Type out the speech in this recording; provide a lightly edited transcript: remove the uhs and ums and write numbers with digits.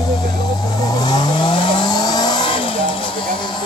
(no speech)